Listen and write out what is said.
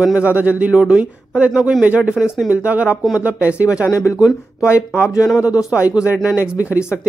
में ज़्यादा जल्दी लोड हुई, मतलब इतना कोई मेजर डिफरेंस नहीं मिलता। अगर आपको मतलब पैसे ही बचाने हैं बिल्कुल, तो आप जो है ना मतलब दोस्तों iQOO Z9X भी खरीद सकते हैं।